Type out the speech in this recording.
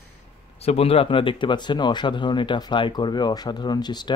So বন্ধুরা, আপনারা দেখতে পাচ্ছেন অসাধারণ এটা ফ্লাই করবে, অসাধারণ চেষ্টা।